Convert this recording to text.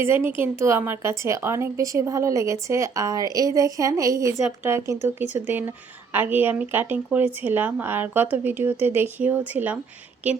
ডিজাইনই কিন্তু আমার কাছে অনেক বেশি ভালো লেগেছে। আর এই দেখেন, এই হিজাবটা কিন্তু কিছুদিন আগে আমি কাটিং করেছিলাম আর গত ভিডিওতে দেখিয়েও ছিলাম, কিন্তু।